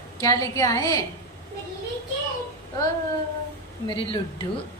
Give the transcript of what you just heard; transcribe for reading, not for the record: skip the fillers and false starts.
क्या लेके आए? मेरी लड्डू।